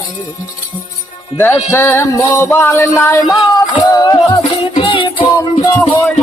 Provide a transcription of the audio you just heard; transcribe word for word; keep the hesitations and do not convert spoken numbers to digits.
দেশে মোবাইল নাই, সিটি বন্ধ।